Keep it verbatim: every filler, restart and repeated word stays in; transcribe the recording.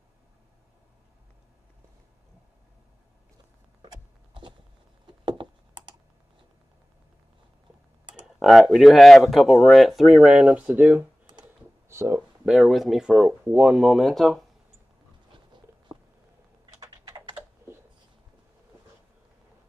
All right, we do have a couple, ran three randoms to do, so bear with me for one momento.